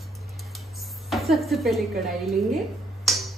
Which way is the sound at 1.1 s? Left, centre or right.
Centre.